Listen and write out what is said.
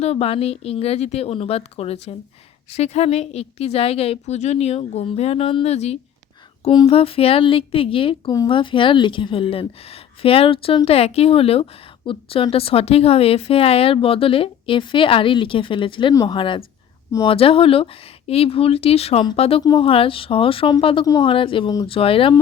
বাণী ইংরাজিতে অনুবাদ করেছেন। সেখানে একটি জায়গায় পূজনীয় গম্ভীরানন্দজি কুম্ভা ফেয়ার লিখতে গিয়ে কুম্ভা ফেয়ার লিখে ফেললেন। ফেয়ার উচ্চারণটা একই হলেও উচ্চারণটা সঠিক হবে FAIR বদলে FARE লিখে ফেলেছিলেন মহারাজ। মজা হলো এই ভুলটি সম্পাদক মহারাজ, সহ সম্পাদক মহারাজ এবং জয়রাম।